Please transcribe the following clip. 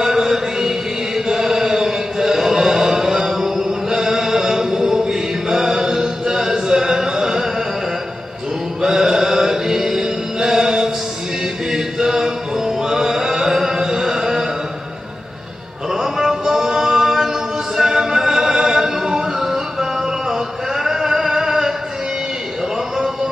إذا ابتلى مولاه بما التزم، طوبى للنفس بتقواها. رمضان زمان البركات، رمضان.